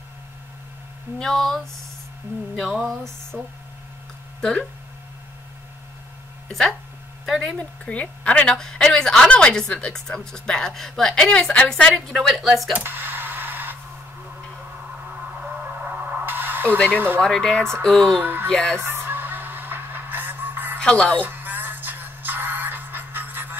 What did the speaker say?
녀석들? Is that their name in Korean? I don't know. Anyways, I don't know, I just I'm just bad. But anyways, I'm excited. You know what? Let's go. Oh, they doing the water dance? Oh, yes. Hello.